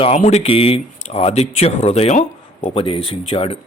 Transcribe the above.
రాముడికి ఆదిత్య హృదయం ఉపదేశించాడు.